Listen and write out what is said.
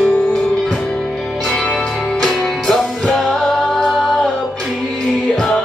Gamlapi a.